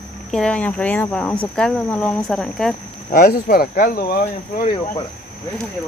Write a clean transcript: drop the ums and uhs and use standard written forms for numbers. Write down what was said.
Quiere doña Florina para un su caldo, no lo vamos a arrancar. Ah, eso es para caldo, va, doña Flori, o para...